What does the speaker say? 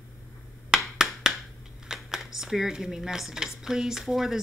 Spirit, give me messages, please, for the